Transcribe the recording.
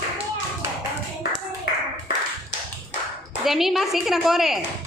Jemima சீக்கிரம் கோரு.